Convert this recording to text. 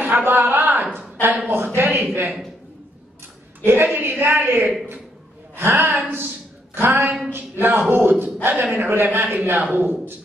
الحضارات المختلفة. لأجل ذلك هانس كانج لاهوت، هذا من علماء اللاهوت.